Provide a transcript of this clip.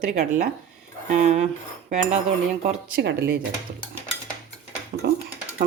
ഒത്തിരി കടല വേണ്ടാത്തതുകൊണ്ട് ഞാൻ കുറച്ച് കടലേ ചേർത്തുള്ളൂ. അപ്പം.